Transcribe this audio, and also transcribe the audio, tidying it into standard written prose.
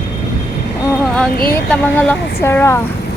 Oh, ang init ng mga lakatsera.